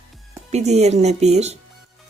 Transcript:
Bir diğerine 1.